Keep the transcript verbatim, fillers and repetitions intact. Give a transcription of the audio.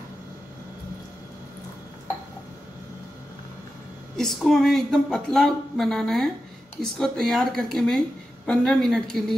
इसको हमें एकदम पतला बनाना है। इसको तैयार करके मैं पंद्रह मिनट के लिए।